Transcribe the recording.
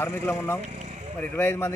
కార్మికులం ఉన్నాము. మరి 25 మంది.